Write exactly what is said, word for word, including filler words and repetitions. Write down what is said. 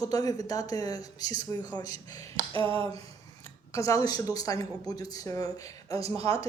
Готові віддати всі свої гроші. Е, Казали, що до останнього будуть е, змагати.